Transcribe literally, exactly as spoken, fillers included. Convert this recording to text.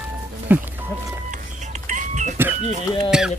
Gì vậy?